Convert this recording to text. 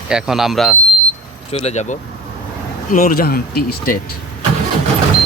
এখন আমরা চলে যাব নূরজাহান টি স্টেট।